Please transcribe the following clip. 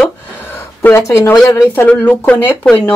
Pues hasta que no vaya a realizar un look con él, pues no.